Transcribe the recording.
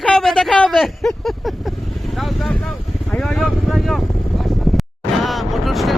দেখা হবে, দেখা হবে। আইও আইও, তোমরা আইও। মোটর।